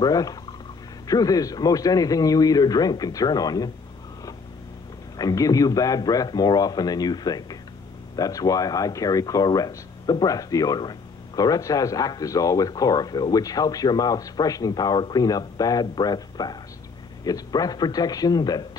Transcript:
Breath? Truth is, most anything you eat or drink can turn on you and give you bad breath more often than you think. That's why I carry Clorets, the breath deodorant. Clorets has Actizol with chlorophyll, which helps your mouth's freshening power clean up bad breath fast. It's breath protection that